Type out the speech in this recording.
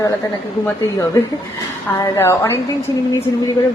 বেলাতে নাকি ঘুমাতেই হবে। আর অনেকদিন ছিনিমিনি ছিনিমিনি করে।